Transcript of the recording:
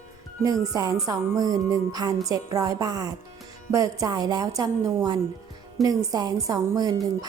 121,700 บาท เบิกจ่ายแล้วจำนวน 121.